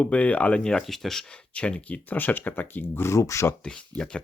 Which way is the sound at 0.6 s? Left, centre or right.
Centre.